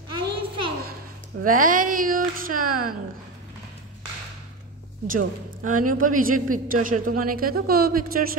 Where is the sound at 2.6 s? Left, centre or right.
Right.